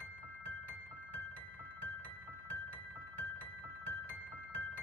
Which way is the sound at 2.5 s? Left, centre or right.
Left.